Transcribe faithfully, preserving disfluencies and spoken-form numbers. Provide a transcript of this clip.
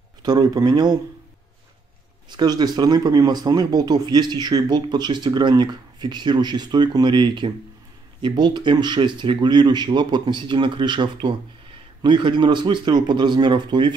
Второй поменял. С каждой стороны, помимо основных болтов, есть еще и болт под шестигранник, фиксирующий стойку на рейке. И болт эм шесть, регулирующий лапу относительно крыши авто. Но их один раз выставил под размер авто, и